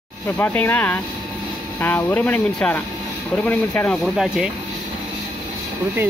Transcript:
இப்போ பார்த்தீங்கன்னா ஒரு மணி மின்சாரம் கொடுத்தாச்சு. கொடுத்து.